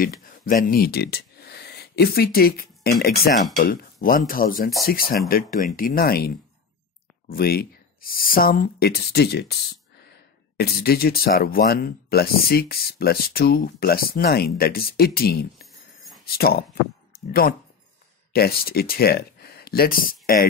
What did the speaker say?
When needed. If we take an example 1629, we sum its digits. Its digits are 1 plus 6 plus 2 plus 9, that is 18. Stop. Don't test it here. Let's add.